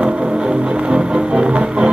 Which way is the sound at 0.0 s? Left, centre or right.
Right.